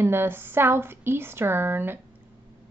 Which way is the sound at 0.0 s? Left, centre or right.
Right.